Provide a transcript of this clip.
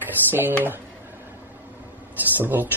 Seeing just a little